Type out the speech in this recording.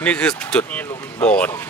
นี่คือจุดโบสถ์